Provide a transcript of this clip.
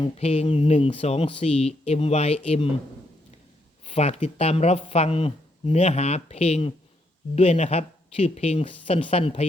เพลง 124 MYM ฝากติดตามรับฟังเนื้อหาเพลง ด้วยนะครับ ชื่อเพลงสั้นๆพ